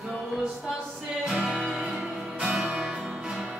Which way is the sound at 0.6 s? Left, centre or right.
Centre.